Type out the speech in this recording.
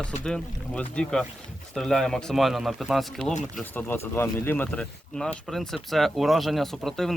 С1 Гвоздіка стріляє максимально на 15 км, 122 мм. Наш принцип — це ураження супротивника.